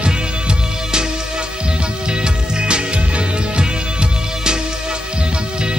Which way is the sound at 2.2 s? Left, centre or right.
Right.